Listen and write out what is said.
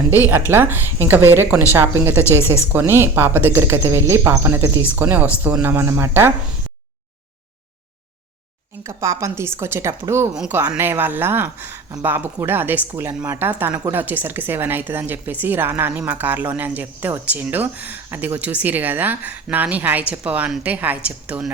అట్లా ఇంకా వేరే కొన్ని షాపింగ్ అయితే చేసేసుకొని పాప దగ్గరికి అయితే వెళ్ళి పాపనైతే తీసుకొని వస్తూ ఉన్నాం అన్నమాట. ఇంకా పాపను తీసుకొచ్చేటప్పుడు ఇంకో అన్నయ్య వాళ్ళ బాబు కూడా అదే స్కూల్ అనమాట. తను కూడా వచ్చేసరికి 7 అవుతుంది అని చెప్పేసి రానాని మా కార్లోనే అని చెప్తే వచ్చిండు. అదిగో చూసిరు కదా, నాని హాయ్ చెప్పవా అంటే హాయ్ చెప్తూ ఉన్నాడు.